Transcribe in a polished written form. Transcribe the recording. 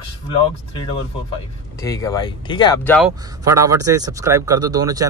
Vlogs 3445। ठीक है भाई, ठीक है, अब जाओ फटाफट से सब्सक्राइब कर दो दोनों चैनल।